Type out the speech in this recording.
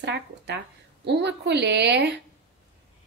Estragou, tá? Uma colher.